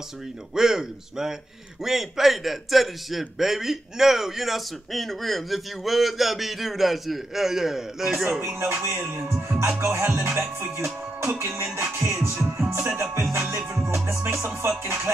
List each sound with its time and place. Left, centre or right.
0.6 s a man's voice: centre
8.4 s music: right